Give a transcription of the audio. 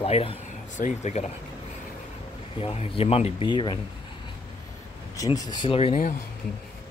Later, see, they got a, you know, Eumundi beer and gin distillery now. And